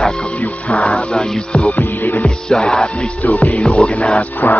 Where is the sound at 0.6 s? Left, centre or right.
Left.